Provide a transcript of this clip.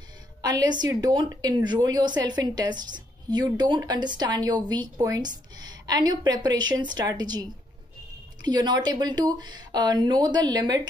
Unless you don't enroll yourself in tests, you don't understand your weak points and your preparation strategy. You're not able to know the limit.